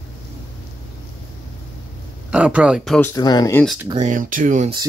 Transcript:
I'll probably post it on Instagram too and see